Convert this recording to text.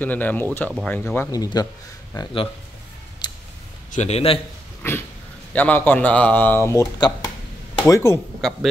Cho nên là hỗ trợ bảo hành cho bác như bình thường. Đấy, rồi chuyển đến đây em còn một cặp cuối cùng, cặp.